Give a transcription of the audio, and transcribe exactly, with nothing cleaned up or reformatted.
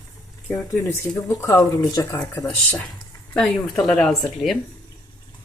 Gördüğünüz gibi bu kavrulacak arkadaşlar. Ben yumurtaları hazırlayayım.